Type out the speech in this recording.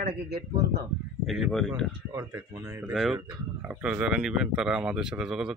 Gate পর্যন্ত। এই যে বাড়িটা। অর্ধেক মনে হয়। যাই হোক, আপনারা যারা নেবেন তারা আমাদের সাথে যোগাযোগ।